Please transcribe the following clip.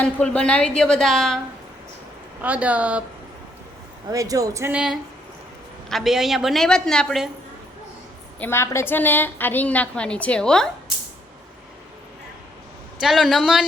ફૂલ બનાવી દો બધા. અદબ. હવે જો છે ને, આ બે અહીંયા બનાવ્યા જ ને આપણે, એમાં આપણે છે ને આ રિંગ નાખવાની છે હો. ચાલો નમન.